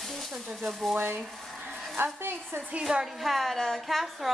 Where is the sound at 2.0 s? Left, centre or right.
Right.